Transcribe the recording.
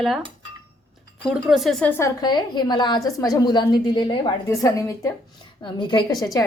Food प्रोसेसरसारखं आहे. हे मला आजच माझ्या मुलांनी दिलेलं आहे वाढदिवसानिमित्त. मी काही कशाची.